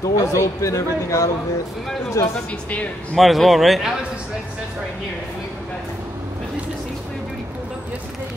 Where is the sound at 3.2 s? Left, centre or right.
Centre.